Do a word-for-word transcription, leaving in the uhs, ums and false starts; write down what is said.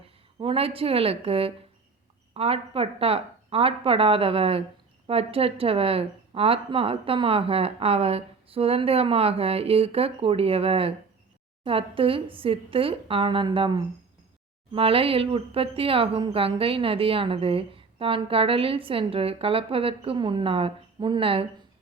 உணர்ச்சிகளுக்கு ஆட்பட்டா ஆட்படாதவர், பற்றற்றவர். ஆத்மார்த்தமாக அவர் சுதந்திரமாக இருக்கக்கூடியவர். சத்து சித்து ஆனந்தம். மலையில் உற்பத்தியாகும் கங்கை நதியானது தான் கடலில் சென்று கலப்பதற்கு முன்னால் முன்னர்.